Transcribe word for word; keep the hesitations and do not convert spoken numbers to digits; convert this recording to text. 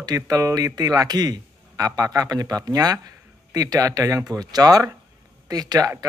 Diteliti lagi apakah penyebabnya tidak ada yang bocor, tidak.